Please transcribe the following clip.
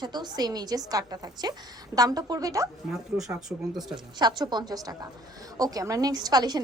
সাথেও সেম এই যে স্কার্টটা থাকছে। দামটা পড়বে এটা মাত্র 750 টাকা। 750 টাকা। ওকে, আমরা নেক্সট কালেকশন।